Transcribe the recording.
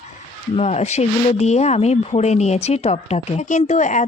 সেগুলো দিয়ে আমি ভরে নিয়েছি টবটাকে। কিন্তু।